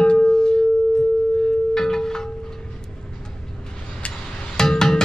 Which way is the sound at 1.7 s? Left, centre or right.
Centre.